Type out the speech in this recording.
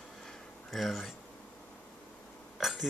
We have